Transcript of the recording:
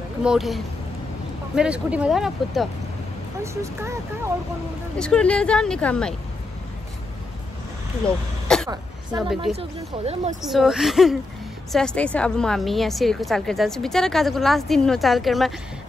म उठेँ, मेरो स्कुटीमा जा न फुत्त। स्कुटी लिएर जानु नि काममै। लो, no big deal. So यस्तै छ। अब म हामी यहाँ सिरीको चाइल्ड केयर जान्छु। बिचरा आजको लास्ट दिन हो चाइल्ड केयरमा।